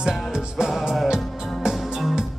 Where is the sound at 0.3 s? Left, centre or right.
Centre.